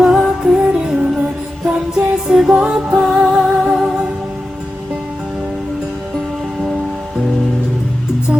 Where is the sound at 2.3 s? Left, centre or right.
Centre.